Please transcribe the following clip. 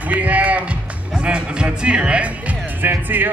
We have Zatia, right? Zantia.